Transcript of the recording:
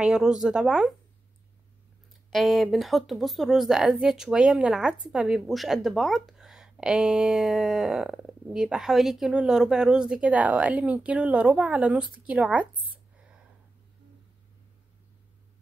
رز طبعا. بنحط، بصوا الرز أزيد شوية من العدس، ما بيبقوش قد بعض. بيبقى حوالي كيلو الا ربع رز كده أو أقل من كيلو الا ربع على نص كيلو عدس.